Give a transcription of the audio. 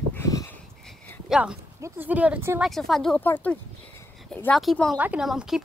Y'all, get this video to 10 likes if I do a part 3. If y'all keep on liking them, I'm keep.